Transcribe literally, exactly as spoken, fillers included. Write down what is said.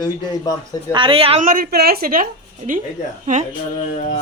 ওইটাই বাম সাইডে। আর এই আলমারির প্রাইস এটা এটি? এইটা হ্যাঁ। এটা।